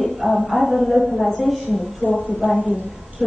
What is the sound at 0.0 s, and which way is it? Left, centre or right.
A woman's voice, centre.